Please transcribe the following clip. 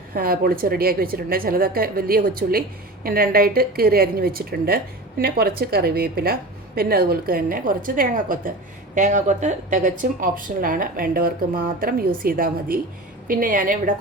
പൊളിച്ച് റെഡിയാക്കി വെച്ചിട്ടുണ്ട്. ചിലതൊക്കെ വലിയ കൊച്ചുള്ളി ഞാൻ രണ്ടായിട്ട് കീറി അരിഞ്ഞ് വെച്ചിട്ടുണ്ട്. പിന്നെ കുറച്ച് കറിവേപ്പില, പിന്നെ അതുപോലെ തന്നെ കുറച്ച് തേങ്ങാക്കൊത്ത്. തേങ്ങാക്കൊത്ത് തികച്ചും ഓപ്ഷണലാണ്, വേണ്ടവർക്ക് മാത്രം യൂസ് ചെയ്താൽ മതി. പിന്നെ ഞാൻ ഇവിടെ